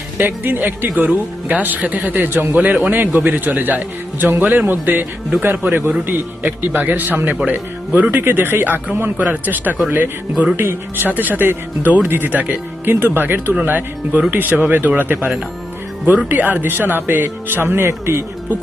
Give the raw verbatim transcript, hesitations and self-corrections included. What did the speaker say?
একদিন একটি গরু ঘাস খেতে খেতে জঙ্গলের অনেক গভীরে চলে যায়। জঙ্গলের মধ্যে ঢুকার পরে গরুটি একটি বাঘের সামনে পড়ে। গরুটিকে দেখেই আক্রমণ করার চেষ্টা করলে গরুটি সাথে সাথে দৌড় দিতে থাকে, কিন্তু বাঘের তুলনায় গরুটি সেভাবে দৌড়াতে পারে না। গরুটি আর দিশা না পেয়ে সামনে একটি পুকুর।